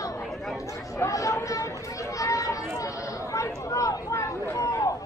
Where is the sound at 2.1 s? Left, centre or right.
Left.